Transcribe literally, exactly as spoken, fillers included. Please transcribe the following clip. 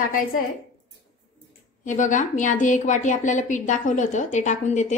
टाकायचं आहे. हे बघा, मी आधी एक वाटी आपल्याला पीठ दाखवलं होतं ते टाकून देते.